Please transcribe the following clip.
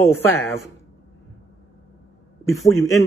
All five before you end.